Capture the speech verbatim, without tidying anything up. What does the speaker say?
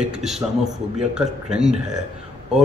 एक इस्लामोफोबिया का ट्रेंड है। और।